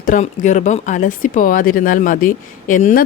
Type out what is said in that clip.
ഗർഭം അലസി പോവാതിരുന്നാൽ മതി എന്ന.